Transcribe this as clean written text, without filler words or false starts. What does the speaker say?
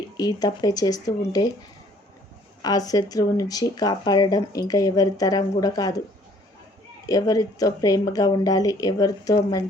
ఈ తప్పే చేస్తూ ఉంటే ఆ శత్రువు నుంచి కాపాడడం ఇంకా ఎవరి తరం కూడా కాదు. ఎవరితో ప్రేమగా ఉండాలి, ఎవరితో మంచి.